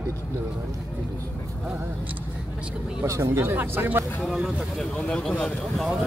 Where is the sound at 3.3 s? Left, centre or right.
Right.